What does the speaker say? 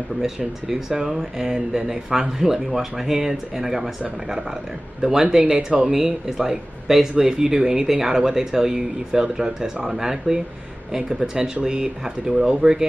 Permission to do so, and then they finally let me wash my hands, and I got my stuff and I got up out of there. The one thing they told me is, like, basically if you do anything out of what they tell you, you fail the drug test automatically and could potentially have to do it over again.